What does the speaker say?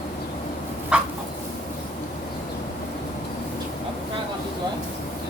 Buka langsung.